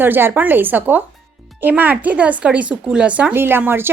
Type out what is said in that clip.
Jar પણ લઈ શકો. એમાં 8થી 10 કળી સૂકું લસણ, લીલા મરચાં.